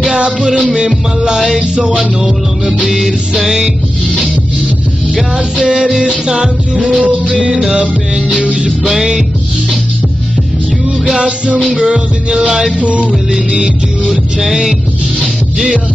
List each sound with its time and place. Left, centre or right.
0.0 s music: right
1.6 s music: right
2.0 s music: right
5.9 s music: right
6.2 s music: right
6.8 s music: right
8.8 s music: centre
11.1 s music: right
12.7 s music: right
14.5 s music: centre